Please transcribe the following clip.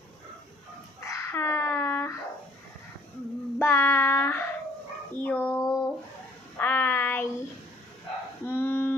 Ka, ba, yo, ay.